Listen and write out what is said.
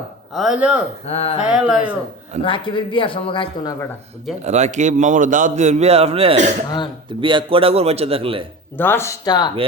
হইলো। হ্যাঁ, রাকিবের বিয়ার সময় খাইতো না বেটা, বুঝছেন? রাকিব মামুর দাওয়াত দিবেন বিয়া আপনি? হ্যাঁ। তো বিয়া কটা করে বাচ্চা দেখলে? 10টা।